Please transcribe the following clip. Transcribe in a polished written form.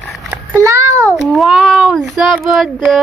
Blau. वाह, जबरदस्त।